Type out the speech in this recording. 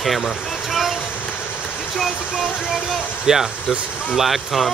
Camera. Yeah, just lag time.